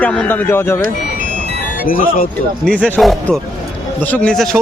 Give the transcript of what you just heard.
কেমন দামে দেওয়া যাবে? নিচে 70। নিচে 70। দর্শক, নিচে।